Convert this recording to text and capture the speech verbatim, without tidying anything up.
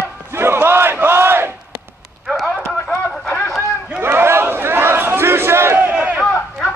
To abide by your oath to the Constitution. Your oath to the Constitution. Your, your